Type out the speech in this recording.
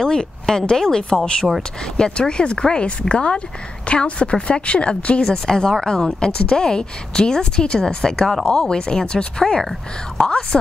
daily fall short, yet through His grace, God counts the perfection of Jesus as our own. And today, Jesus teaches us that God always answers prayer. Awesome!